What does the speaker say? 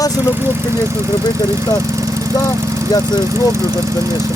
Бажано було б, звісно, зробити рычаг сюди, я це зроблю в дальнейшем.